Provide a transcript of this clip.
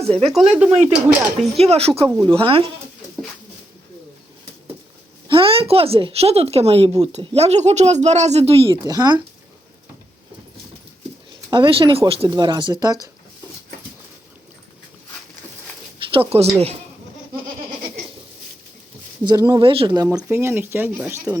Ви коли думаєте гуляти? Які вашу кавулю, га? Га, кози, що тут таке має бути? Я вже хочу вас два рази доїти, га? А ви ще не хочете два рази, так? Що, козли? Зерно вижерли, а морквиня не хотять, бачите.